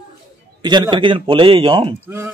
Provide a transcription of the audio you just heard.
ଇ ଯେନ୍ କେନ୍‌କେ ଯେନ୍ ପଲେଇ ଯାଇଛନ୍।